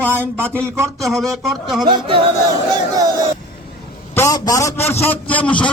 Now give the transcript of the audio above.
আইন বাতিল করতে হবে, করতে হবে। তো ভারতবর্ষত যে মুসলমান।